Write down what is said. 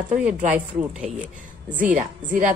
तो ये dry fruit है, ये जीरा।